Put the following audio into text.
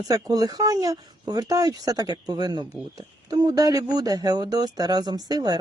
Це колихання повертають все так, як повинно бути. Тому далі буде Геодоста, разом сила.